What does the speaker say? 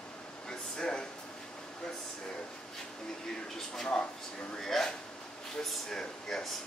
Good sit. Good sit. And the heater just went off. See him react? Good sit. Yes.